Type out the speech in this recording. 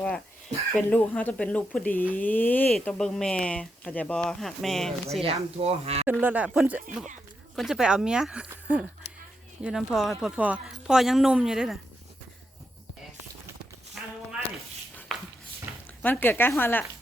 ว่าเป็นลูกเฮาต้องเป็นลูกผู้ดีต้องเบิ่งแม่เข้าใจบ่ฮักแม่จังซี่แหละ พยายามโทรหา ขึ้นรถละเพิ่นจะไปเอาเมีย อยู่นำพ่อพ่อยังหนุ่มอยู่เด้อน่ะ วันเกิดใกล้ฮอดละ